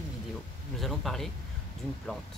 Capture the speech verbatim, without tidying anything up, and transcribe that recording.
Vidéo, nous allons parler d'une plante.